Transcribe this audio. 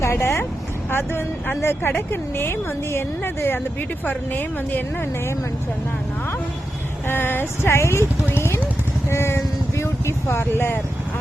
கடை. அது வந்து அந்த கடைக்கு நேம் வந்து என்னது, அந்த beauty parlour name வந்து என்ன நேம்னு சொன்னான்னா style queen beauty parlour.